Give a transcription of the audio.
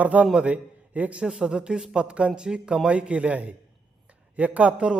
स्पर्धांमध्ये 137 पदकांची कमाई केली आहे. 71.